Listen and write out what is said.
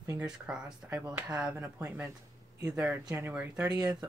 Fingers crossed, I will have an appointment either January 30th